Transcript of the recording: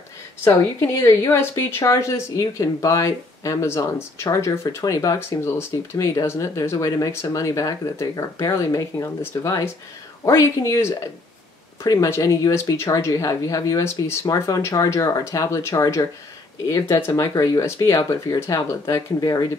So you can either USB charge this, you can buy Amazon's charger for 20 bucks. Seems a little steep to me, doesn't it? There's a way to make some money back that they are barely making on this device. Or you can use pretty much any USB charger you have. You have a USB smartphone charger or tablet charger. If that's a micro USB output for your tablet, that can vary.